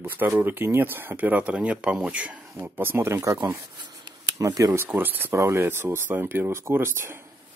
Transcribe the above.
Второй руки нет, оператора нет, помочь. Вот, посмотрим, как он на первой скорости справляется. Вот ставим первую скорость.